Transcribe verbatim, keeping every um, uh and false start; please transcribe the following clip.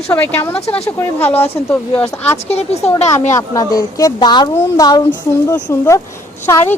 সবাই কেমন আছেন? আশা করি ভালো আছেন। তো ভিউয়ার্স, আজকের এপিসোডে আমি আপনাদেরকে দারুণ দারুণ সুন্দর সুন্দর শাড়ি।